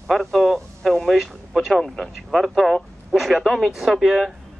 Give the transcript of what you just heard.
Warto tę myśl pociągnąć. Warto uświadomić sobie,